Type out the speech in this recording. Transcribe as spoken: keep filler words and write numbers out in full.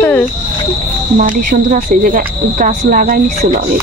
মাটি সুন্দর আছে, এই জায়গায় গাছ লাগাই নিচ্ছিল। আমি।